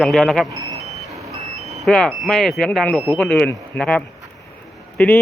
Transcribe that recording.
อย่างเดียวนะครับ เพื่อไม่เสียงดังหนวกหูคนอื่นนะครับ ทีนี้